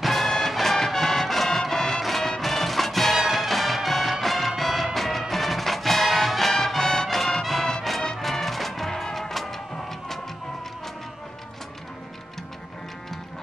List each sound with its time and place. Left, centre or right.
0.0 s music: centre
3.2 s music: centre
3.4 s music: centre
8.9 s music: centre